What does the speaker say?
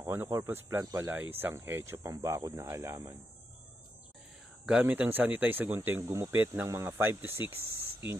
Conocarpus plant pala ay isang hedge o pambakod na halaman. Gamit ang sanitize sa gunting, gumupit ng mga 5 to 6 inches.